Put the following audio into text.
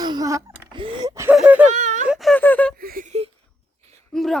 Bra.